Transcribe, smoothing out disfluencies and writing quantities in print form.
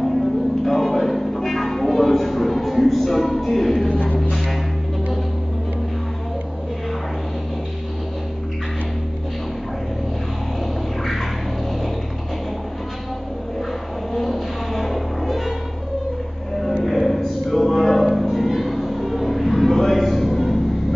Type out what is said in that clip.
Love, baby, all those thrills you so dearly And again, spill my love to you. Belated.